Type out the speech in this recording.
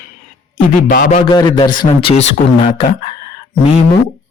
ఇది బాబాగారి దర్శనం చేసుకున్నాక మేము.